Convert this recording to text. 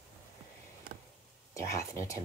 There hath no